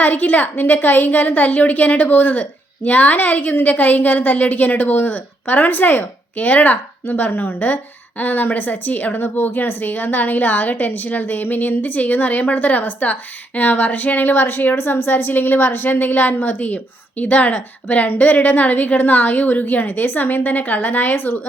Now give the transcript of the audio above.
ആയിരിക്കില്ല നിന്റെ കൈയും കാലും തല്ലി ഓടിക്കാനായിട്ട് പോകുന്നത്, ഞാനായിരിക്കും നിന്റെ കൈയും കാലും തല്ലി ഓടിക്കാനായിട്ട് പോകുന്നത്. പറ, മനസ്സിലായോ? കേരടാ എന്നും പറഞ്ഞുകൊണ്ട് നമ്മുടെ സച്ചി അവിടെ നിന്ന് പോവുകയാണ്. ശ്രീകാന്ത് ആണെങ്കിൽ ആകെ ടെൻഷനാണ്. ദൈവം ഇനി എന്ത് ചെയ്യുമെന്ന് അറിയാൻ പാടാത്തൊരവസ്ഥ. വർഷയാണെങ്കിൽ വർഷയോട് സംസാരിച്ചില്ലെങ്കിൽ വർഷ എന്തെങ്കിലും ആത്മഹത്യ ചെയ്യും. ഇതാണ്. അപ്പോൾ രണ്ടുപേരുടെ നടുവിൽ കിടന്ന് ആകെ ഉരുകുകയാണ്. ഇതേ സമയം തന്നെ കള്ളനായ